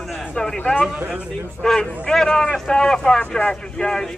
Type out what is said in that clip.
70,000. They're good, honest Iowa farm tractors, guys.